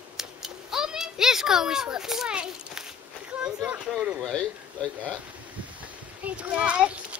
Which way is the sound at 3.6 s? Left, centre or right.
Right.